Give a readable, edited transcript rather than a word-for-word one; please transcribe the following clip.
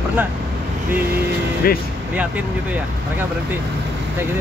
Pernah bis liatin gitu ya, mereka berhenti kayak gini.